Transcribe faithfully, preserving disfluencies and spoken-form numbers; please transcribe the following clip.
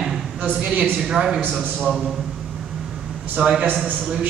Those idiots are driving so slowly. So I guess the solution.